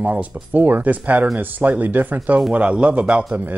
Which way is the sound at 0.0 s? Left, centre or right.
Right.